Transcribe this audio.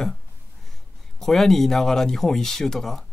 小屋にいながら日本一周とか。